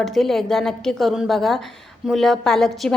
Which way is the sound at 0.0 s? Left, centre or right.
Centre.